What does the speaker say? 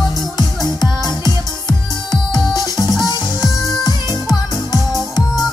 Vui hương cả liếp xưa. Anh ơi quan họ.